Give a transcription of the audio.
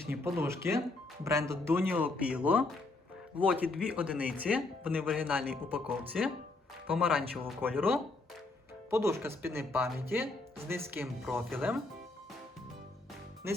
Подушки бренду Dunlopillo. В лоті дві одиниці, вони в оригінальній упаковці, помаранчевого кольору. Подушка з піни пам'яті з низьким профілем.